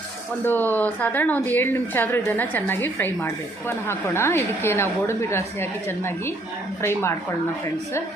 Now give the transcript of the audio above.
ಒಂದು ಸಾಧಾರಣ ಒಂದು 7 ನಿಮಿಷ ಆದರೂ ಇದನ್ನು ಚೆನ್ನಾಗಿ ಫ್ರೈ ಮಾಡಬೇಕು. ಉಪ್ಪನ್ನು ಹಾಕೋಣ. ಇದಕ್ಕೆ ನಾವು ಗೋಡಂಬಿ ದ್ರಾಕ್ಷಿ ಹಾಕಿ ಚೆನ್ನಾಗಿ ಫ್ರೈ ಮಾಡ್ಕೊಳ್ಳೋಣ ಫ್ರೆಂಡ್ಸ್.